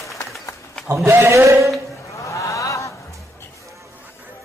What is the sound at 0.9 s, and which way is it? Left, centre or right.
Speech, right.